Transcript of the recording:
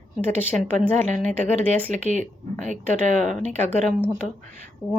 दर्शन पण झालं. नाही तर गर्दी असलं की एकतर नाही का गरम होतं. ऊन.